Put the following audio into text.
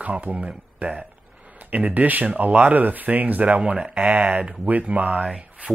Complement that. In addition, a lot of the things that I want to add with my